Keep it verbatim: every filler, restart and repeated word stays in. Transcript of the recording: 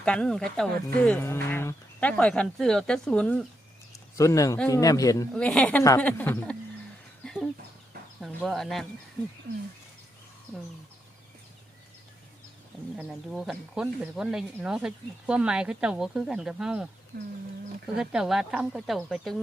กันเขาเจ้าซื้อนะแต่ข่อยคันซื้อแต่ศูนย์ ศูนย์หนึ่งที่แนมเห็น แม่น ครับ มันบ่อันนั้น อืม อืมอันนั้นอยู่กันคนเป็นคนในเนาะเขาความหมายเขาเจ้าบ่คือกันกับเฮา อืม คือเขาเจ้าว่าทำเขาเจ้าไปจัง